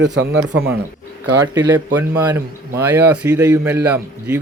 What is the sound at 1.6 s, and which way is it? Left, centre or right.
A man's voice, centre.